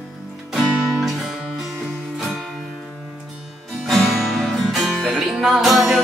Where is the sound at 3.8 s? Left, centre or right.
Centre.